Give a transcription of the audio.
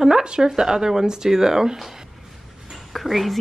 I'm not sure if the other ones do though. Crazy.